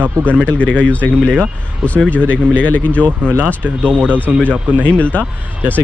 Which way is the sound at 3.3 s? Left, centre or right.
Right.